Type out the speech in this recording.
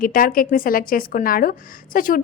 Guitar కేక్ని select చేసుకున్నాడు. So.